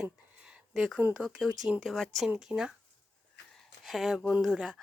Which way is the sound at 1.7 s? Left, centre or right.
Centre.